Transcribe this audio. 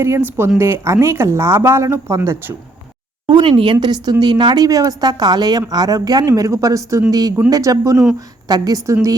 పొందే అనేక లాభాలను పొందొచ్చు. బరువుని నియంత్రిస్తుంది, నాడీ వ్యవస్థ, కాలేయం ఆరోగ్యాన్ని మెరుగుపరుస్తుంది, గుండె జబ్బును తగ్గిస్తుంది.